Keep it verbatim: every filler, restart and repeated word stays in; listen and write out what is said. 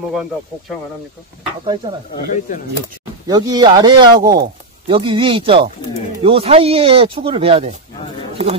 넘어간다 복창 안 합니까? 아까 했잖아요. 아까 했잖아요. 여기 아래하고 여기 위에 있죠? 요 사이에 축을 베야 돼. 지금.